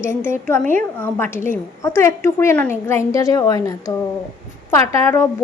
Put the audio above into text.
এটা একটু আমি বাটি লইমু। অত একটু করে না গ্রাইন্ডারে হয় না, তো পাটারও।